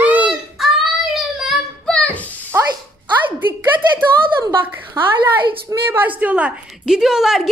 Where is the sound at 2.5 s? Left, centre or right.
Right.